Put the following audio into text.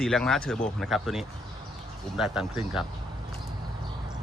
แรงม้าเทอร์โบนะครับตัวนี้ อุ้มได้ตันครึ่งครับ